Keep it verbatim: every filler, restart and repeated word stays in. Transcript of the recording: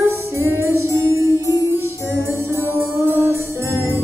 Ježíše zrozený.